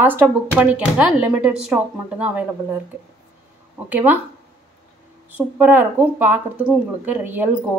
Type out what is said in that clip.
ஃபாஸ்ட்டாக புக் பண்ணிக்கோங்க. Limited stock மட்டும்தான் அவைலபிளாக இருக்குது. ஓகேவா? சூப்பராக இருக்கும் பார்க்குறதுக்கும் உங்களுக்கு ரியல் கோல்டு.